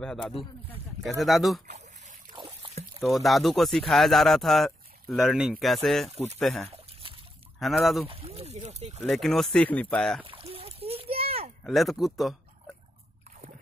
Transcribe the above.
दादू कैसे दादू? तो दादू को सिखाया जा रहा था लर्निंग कैसे कूदते हैं, है ना दादू? लेकिन वो सीख नहीं पाया। ले तो कूद तो।